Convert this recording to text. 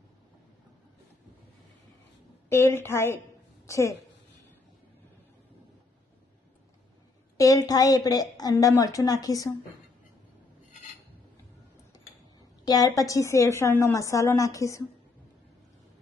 તેલ થાય છે. તેલ થાય આપણે અંદર મરચું નાખીશું. ત્યાર પછી સેવસળનો મસાલો નાખીશું.